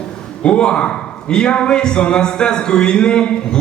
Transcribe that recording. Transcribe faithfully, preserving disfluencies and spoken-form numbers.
Увага! Я вийшов на стезку війни.